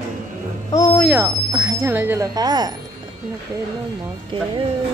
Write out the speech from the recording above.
Ôi giờ, cho là khá. Nó cái nó mỏ cái.